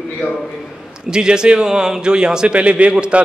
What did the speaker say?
जी, जैसे जो यहाँ से पहले वेग उठता।